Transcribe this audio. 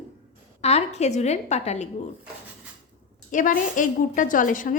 আর খেজুরের পাটালি গুড়। এবারে এই গুড়টা জলের সঙ্গে